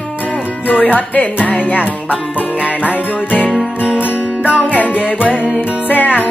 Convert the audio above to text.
Vui hết đêm nay nhàn bầm bùng ngày mai vui tiếp. Đón em về quê sẽ ăn.